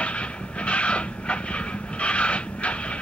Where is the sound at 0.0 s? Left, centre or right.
Left.